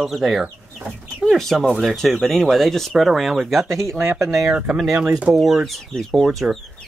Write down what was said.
Over there. Well, there's some over there too, but anyway, they just spread around. We've got the heat lamp in there coming down these boards. These boards are